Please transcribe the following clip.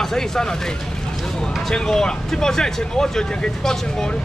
乘以3偌济？1500啦，这包啥会1500？我招钱给这包1500。